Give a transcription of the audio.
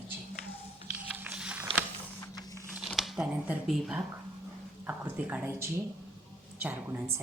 त्यानंतर बी भाग, आकृती काढायची 4 गुणांसाठी.